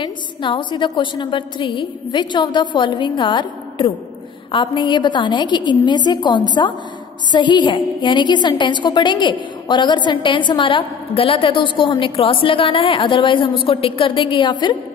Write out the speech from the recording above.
Now see the question number 3, which of the following are true. आपने ये बताना है कि इनमें से कौन सा सही है, यानी कि सेंटेंस को पढ़ेंगे और अगर सेंटेंस हमारा गलत है तो उसको हमने क्रॉस लगाना है, अदरवाइज हम उसको टिक कर देंगे या फिर।